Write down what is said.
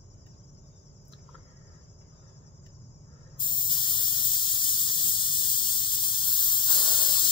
(no speech)